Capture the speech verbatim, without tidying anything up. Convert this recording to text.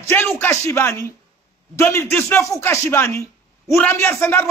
Jelu ukashibani deux mille dix-neuf ukashibani urambia sendar.